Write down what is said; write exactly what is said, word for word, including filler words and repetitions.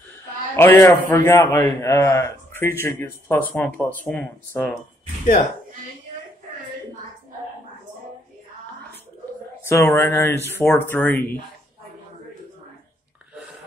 Oh yeah, I forgot my uh, creature gets plus one, plus one, so. Yeah. So right now he's four three.